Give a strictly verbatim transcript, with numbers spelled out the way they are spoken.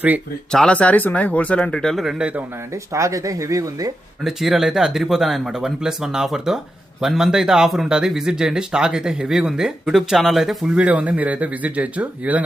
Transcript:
Free. చాలా శారీస్ ఉన్నాయి. Wholesale and retail రెండు అయితే ఉన్నాయండి. స్టాక్ అయితే హెవీగా ఉంది. అంటే చీరలు అయితే అదిరిపోతాయి అనమాట. One plus one offer తో వన్ మంత్ అయితే ఆఫర్ ఉంటుంది. విజిట్ చేయండి. స్టాక్ అయితే హెవీగా ఉంది. యూట్యూబ్ ఛానల్ అయితే ఫుల్ వీడియో ఉంది, మీరైతే విజిట్ చేయొచ్చు. ఈ విధంగా.